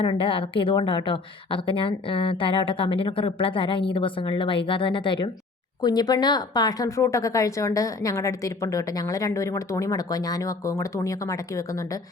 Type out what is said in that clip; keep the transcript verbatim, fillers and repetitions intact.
ഉണ്ട്. അതൊക്കെ ഇതുകൊണ്ടാണ് കേട്ടോ. അതൊക്കെ ഞാൻ തരാം കേട്ടോ. കമൻറ്റിനൊക്കെ റിപ്ലൈ തരാം. ഇനി ദിവസങ്ങളിൽ വൈകാതെ തന്നെ തരും. കുഞ്ഞിപ്പെണ്ണ് പാഷൻ ഫ്രൂട്ടൊക്കെ കഴിച്ചുകൊണ്ട് ഞങ്ങളുടെ അടുത്ത് ഇരിപ്പുണ്ട് കേട്ടോ. ഞങ്ങൾ രണ്ടുപേരും കൂടെ തുണി മടക്കുക. ഞാനും അക്കുവും കൂടെ തുണിയൊക്കെ മടക്കി വെക്കുന്നുണ്ട്.